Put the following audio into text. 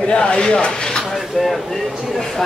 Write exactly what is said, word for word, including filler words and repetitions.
Aí, ó. Tira.